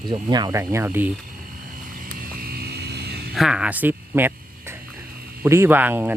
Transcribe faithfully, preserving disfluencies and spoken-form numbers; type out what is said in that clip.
ผู้ชมยาวได้ยาวดี ห้าสิบเมตร ผู้ดีวาง.